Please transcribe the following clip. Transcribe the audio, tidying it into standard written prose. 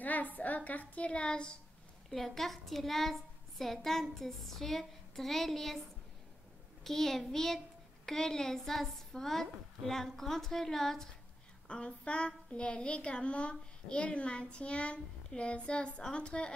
Grâce au cartilage. Le cartilage, c'est un tissu très lisse qui évite que les os frottent l'un contre l'autre. Enfin, les ligaments, ils maintiennent les os entre.